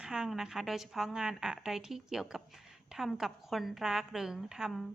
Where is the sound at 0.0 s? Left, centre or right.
Centre.